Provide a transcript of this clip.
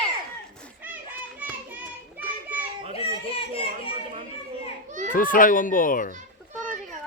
맞으면 좋고 안 맞으면 안 좋고. 투 스트라이크 원볼.